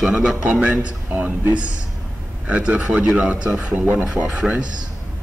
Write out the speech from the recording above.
To another comment on this Airtel 4G router from one of our friends.